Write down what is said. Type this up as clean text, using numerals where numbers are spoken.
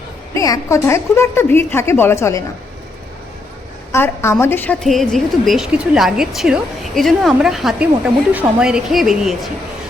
এক কথায় খুব একটা ভিড় থাকে বলা চলে না। আর আমাদের সাথে যেহেতু বেশ কিছু লাগেজ ছিল, এজন্য আমরা হাতে মোটামুটি সময় রেখে বেরিয়েছি।